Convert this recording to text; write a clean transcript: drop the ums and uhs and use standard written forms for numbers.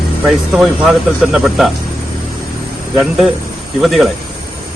ക്രൈസ്തവ വിഭാഗത്തിൽ തന്നെ പെട്ട രണ്ട് യുവതികളെ.